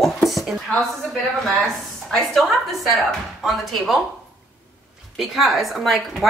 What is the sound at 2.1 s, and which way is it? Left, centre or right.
A woman's voice, centre.